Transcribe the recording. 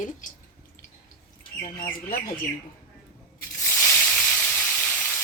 এবার মাছগুলো ভেজে নেব।